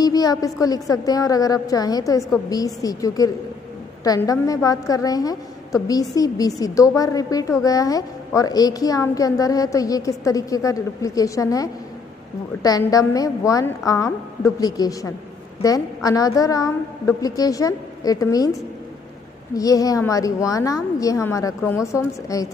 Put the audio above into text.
भी आप इसको लिख सकते हैं, और अगर आप चाहें तो इसको BC, क्योंकि टेंडम में बात कर रहे हैं तो BC BC दो बार रिपीट हो गया है और एक ही आर्म के अंदर है, तो ये किस तरीके का डुप्लीकेशन है, टेंडम में one arm duplication. Then another arm duplication, it means ये है हमारी वन आर्म, ये हमारा क्रोमोसोम्स।